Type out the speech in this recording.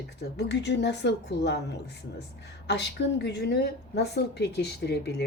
Çıktı. Bu gücü nasıl kullanmalısınız? Aşkın gücünü nasıl pekiştirebilirsiniz?